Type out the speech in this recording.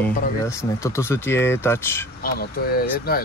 Jasné, toto sú tie touch. Áno, to je jedno aj.